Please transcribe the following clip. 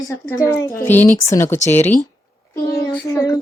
ఫీనిక్సునకు చేరి.